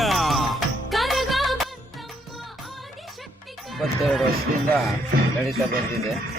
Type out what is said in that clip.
ಕರಗ ಬಂತಮ್ಮ ಆದಿಶಕ್ತಿ. 22 ವರ್ಷದಿಂದ ನಡೀತಾ ಬಂದಿದೆ.